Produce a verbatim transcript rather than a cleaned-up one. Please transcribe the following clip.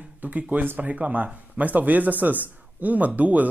do que coisas para reclamar. Mas talvez essas uma, duas